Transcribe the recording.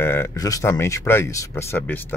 Justamente para isso, para saber se está